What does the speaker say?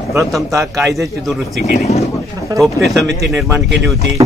प्रथमतः कायद्याची दुरुस्ती केली, थोपटे समिती निर्माण केली होती.